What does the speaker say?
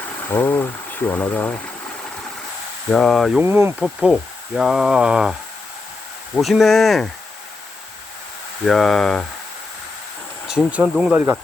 시원하다. 야, 용문폭포. 야, 멋있네. 야, 진천 농다리가.